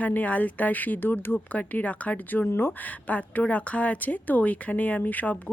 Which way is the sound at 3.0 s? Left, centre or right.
Left.